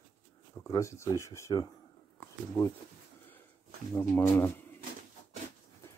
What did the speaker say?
Покрасится еще все. Все будет нормально.